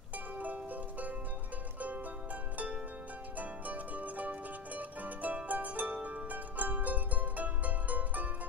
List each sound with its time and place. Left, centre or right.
0.4 s music: right
2.5 s harp: right
3.3 s music: right